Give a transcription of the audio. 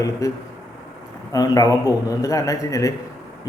ഉണ്ടാവാൻ പോകുന്നത്. എന്ത് കാരണം വെച്ച് കഴിഞ്ഞാൽ